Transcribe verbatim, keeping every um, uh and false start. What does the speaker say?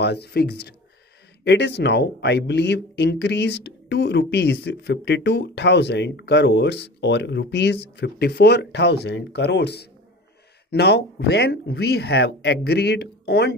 Was fixed. It is now, I believe, increased to rupees fifty-two thousand crores or rupees fifty-four thousand crores. Now, when we have agreed on